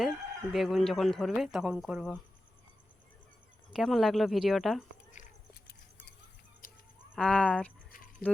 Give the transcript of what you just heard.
বেগুন যখন ধরবে তখন করব। কেমন লাগলো ভিডিওটা? আর।